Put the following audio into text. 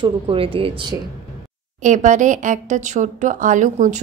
শুরু করে দিয়েছি। এবারে একটা ছোট্ট আলু কুচো।